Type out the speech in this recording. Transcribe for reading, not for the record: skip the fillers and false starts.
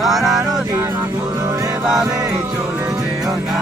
হারানো দিনগুলো এভাবে চলে যেও না।